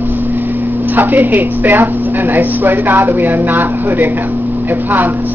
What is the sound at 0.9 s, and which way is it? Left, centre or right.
Speech, right.